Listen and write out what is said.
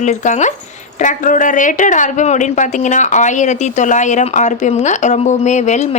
சொல்லியிருக்காங்க. டிராக்டரோட rated RPM அப்படின்னு பார்த்தீங்கன்னா 1900 ஆர்பிஎம்ங்க. ரொம்பவுமே வெல்.